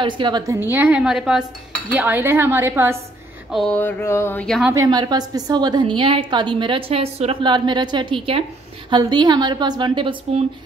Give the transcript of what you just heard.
और इसके अलावा धनिया है हमारे पास, ये ऑयल है हमारे पास, और यहाँ पे हमारे पास पिसा हुआ धनिया है, काली मिर्च है, सुरख लाल मिर्च है, ठीक है, हल्दी है हमारे पास 1 टेबल स्पून।